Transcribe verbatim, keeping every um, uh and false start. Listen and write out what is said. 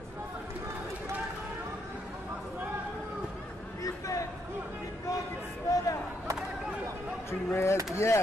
Two red. Yes.